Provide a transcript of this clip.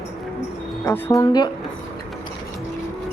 আর সঙ্গে।